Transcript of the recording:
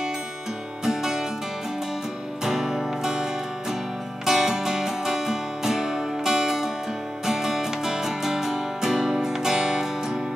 (no speech)